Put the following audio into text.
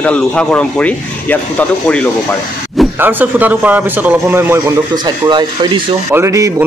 এডাল লোহা গৰম কৰি ইয়াত ফুটাটো কৰি ল'ব পাৰে। তাৰপিছত ফুটাটো কৰাৰ পিছত অলপ সময় মই বন্দুকটো ছাইড কৰাই থৈ দিছোঁ অলৰেডি।